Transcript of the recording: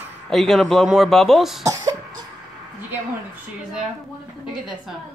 Are you going to blow more bubbles? Did you get one of the shoes though? Look at this one.